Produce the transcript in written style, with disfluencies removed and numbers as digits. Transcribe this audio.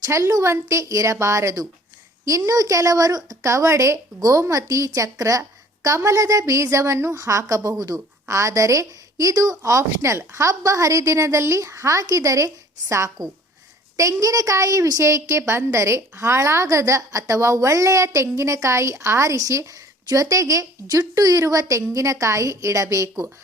ಚೆಲ್ಲುವಂತೆ ಇರಬಾರದು. ಇನ್ನು ಕೆಲವರು ಕವಡೆ, ಗೋಮತಿ ಚಕ್ರ, ಕಮಲದ ಬೀಜವನ್ನು ಹಾಕಬಹುದು. ಆದರೆ ಇದು ಆಪ್ಷನಲ್, ಹಬ್ಬ ಹರಿದಿನದಲ್ಲಿ ಹಾಕಿದರೆ ಸಾಕು. ತೆಂಗಿನಕಾಯಿ ವಿಷಯಕ್ಕೆ ಬಂದರೆ ಹಾಳಾಗದ ಅಥವಾ ಒಳ್ಳೆಯ ತೆಂಗಿನಕಾಯಿ ಆರಿಸಿ ಜೊತೆಗೆ ಜುಟ್ಟು ಇರುವ ತೆಂಗಿನಕಾಯಿ ಇಡಬೇಕು.